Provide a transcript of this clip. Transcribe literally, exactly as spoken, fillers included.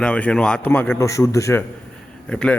બનાવે છે, એનો આત્મા કેટલો શુદ્ધ છે એટલે.